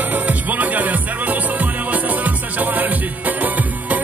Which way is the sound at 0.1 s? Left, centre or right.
Right.